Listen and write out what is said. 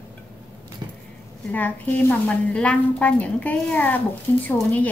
Là khi mà mình lăn qua những cái bột chiên xù như vậy.